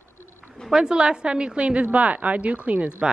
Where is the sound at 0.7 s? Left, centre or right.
Right.